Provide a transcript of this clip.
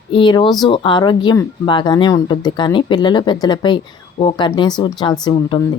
ఈరోజు ఆరోగ్యం బాగానే ఉంటుంది, కానీ పిల్లలు పెద్దలపై ఓ కన్నేసి ఉంచాల్సి ఉంటుంది.